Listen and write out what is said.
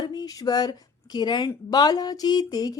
Parameshwar, Kiran, Balaji.